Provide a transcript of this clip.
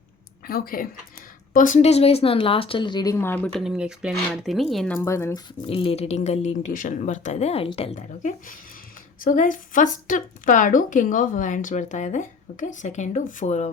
Okay, percentage wise ನಾನು ಲಾಸ್ಟಲ್ಲಿ reading ಮಾಡಿಬಿಟ್ಟು ನಿಮಗೆ ಎಕ್ಸ್ಪ್ಲೇನ್ ಮಾಡ್ತೀನಿ ಏನು ನಂಬರ್ ನನಗೆ ಇಲ್ಲಿ ರೀಡಿಂಗಲ್ಲಿ ಇಂಟ್ಯೂಷನ್ ಬರ್ತಾ ಇದೆ. I tell that, okay? So guys, first card King of Wands ಬರ್ತಾ ಇದೆ. Okay, second four.